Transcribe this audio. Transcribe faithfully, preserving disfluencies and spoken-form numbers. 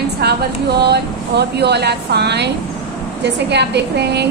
How are you all? Hope you all are fine. जैसे कि आप देख रहे हैं।